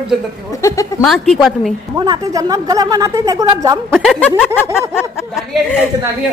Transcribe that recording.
মা, কি কোৱা তুমি? মোৰ নাতি জন্নত গ'লে মই নাতি নেগুৰত যাম।